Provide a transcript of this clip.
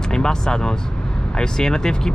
É embaçado, moço. Aí o Siena teve que